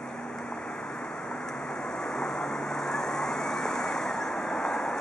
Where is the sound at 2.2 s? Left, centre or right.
Centre.